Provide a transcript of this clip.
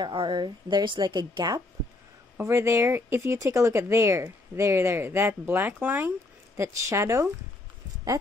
There's like a gap over there. If you take a look at there, that black line, that shadow, that